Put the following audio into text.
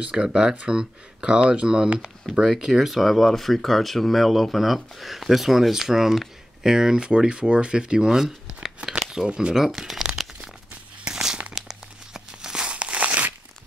Just got back from college. I'm on a break here, so I have a lot of free cards from the mail to open up. This one is from Aaron4451. So open it up.